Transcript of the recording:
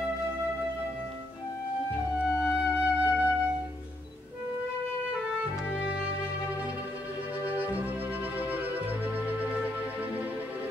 (no speech)